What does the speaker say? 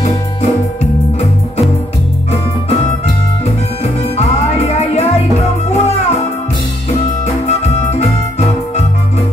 Ay, ay, ay, trompuda.